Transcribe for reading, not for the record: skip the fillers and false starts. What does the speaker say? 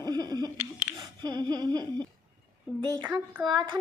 देखा का था।